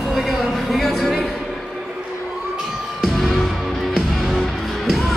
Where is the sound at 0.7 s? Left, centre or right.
Centre.